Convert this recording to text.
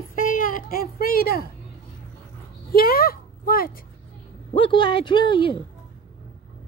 Freya and Frida. Yeah? What? Look what I drew you.